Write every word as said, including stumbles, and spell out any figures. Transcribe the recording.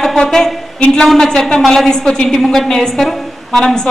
లేకపోతే ఇంట్లో ఉన్న చెత్త మళ్ళీ తీసుకొచ్చి ఇంటి ముంగటనే వేస్తారు. మనం.